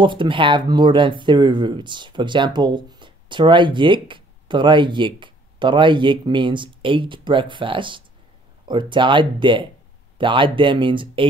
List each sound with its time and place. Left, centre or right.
0.0 s speech: centre